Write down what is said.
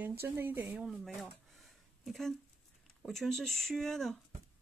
真的一点用都没有。你看，我全是削的。